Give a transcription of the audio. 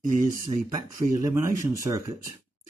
is a battery elimination circuit.